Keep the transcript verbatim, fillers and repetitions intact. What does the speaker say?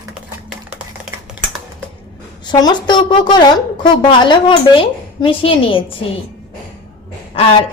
সমস্ত উপকরণ খুব ভালোভাবে মিশিয়ে নিয়েছি। আর।